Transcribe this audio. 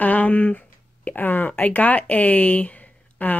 I got a